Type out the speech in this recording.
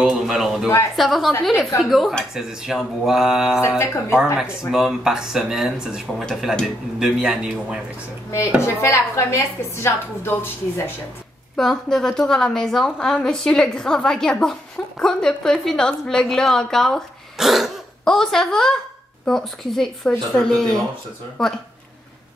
Au melon d'eau. Ouais. Ça va remplir le frigo. Fait que ça dit, j'en bois Ça fait comme un maximum par semaine. Ça dit, je sais pas, moi, t'as fait une demi-année au moins avec ça. Mais je fais la promesse que si j'en trouve d'autres, je les achète. Bon, de retour à la maison, hein, monsieur le grand vagabond qu'on n'a pas vu dans ce vlog-là encore. Oh, ça va? Bon, excusez, faut que je fallait. Ouais.